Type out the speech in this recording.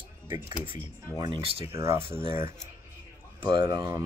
Big goofy warning sticker off of there. But